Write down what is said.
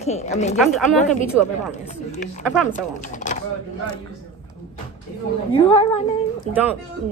Can't. I mean, I'm not gonna beat you up. I promise. I promise I won't. You heard my name? Don't.